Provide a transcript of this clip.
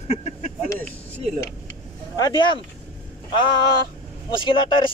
Hadi, sila. Diam. Muskila.